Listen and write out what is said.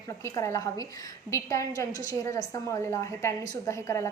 नक्की करायला हवी. डिटॅन ज्यांचे चेहरा जास्त मळलेला आहे त्यांनीसुद्धा हे करायला.